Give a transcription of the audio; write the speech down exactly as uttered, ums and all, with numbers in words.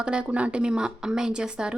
లేకుండా అంటే మీ మా అమ్మ ఏం చేస్తారు?